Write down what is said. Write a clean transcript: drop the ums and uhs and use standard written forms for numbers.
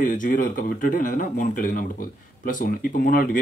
Zero இருக்க விட்டுட்டு என்னதுன்னா 3 மட்டும் எழுதினா மட்டும் போதும். ப்ளஸ் 1. இப்போ 3 டிவைட்.